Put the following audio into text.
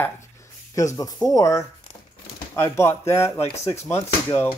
Because before I bought that like 6 months ago.